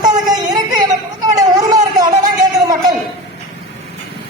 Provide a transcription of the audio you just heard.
இருக்கு, எனக்கு கொடுக்க வேண்டிய உரிமை இருக்கு. அதை தான் கேட்குது மக்கள்.